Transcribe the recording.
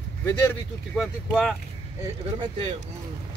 Vedervi tutti quanti qua è veramente un